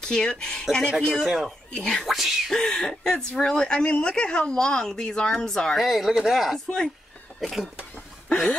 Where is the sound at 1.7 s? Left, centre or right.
Centre.